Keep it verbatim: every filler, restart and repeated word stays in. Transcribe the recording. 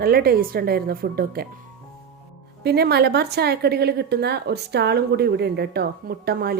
നല്ല ടേസ്റ്റ് ഉണ്ടായിരുന്നു ഫുഡൊക്കെ. പിന്നെ മലബാർ ചായക്കടികൾ കിട്ടുന്ന ഒരു സ്റ്റാളും കൂടി ഇവിടെ ഉണ്ട് കേട്ടോ, മുട്ടമാലി.